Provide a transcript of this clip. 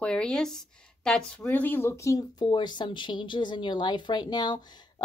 Aquarius, that's really looking for some changes in your life right now.